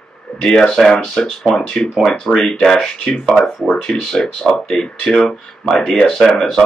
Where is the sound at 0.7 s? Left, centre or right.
Centre.